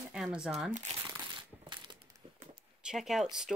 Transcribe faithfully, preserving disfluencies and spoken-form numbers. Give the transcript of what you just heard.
Amazon. Check out store.